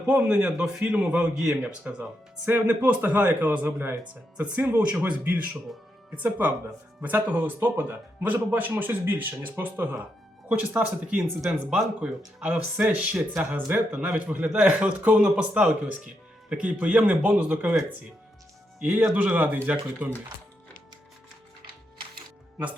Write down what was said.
Доповнення до фільму Wargame, я б сказав. Це не просто гра, яка розробляється, це символ чогось більшого. І це правда. 20 листопада ми вже побачимо щось більше, ніж просто гра. Хоч і стався такий інцидент з банкою, але все ще ця газета навіть виглядає хардкорно по-сталкерськи. Такий приємний бонус до колекції. І я дуже радий, дякую, Томмі.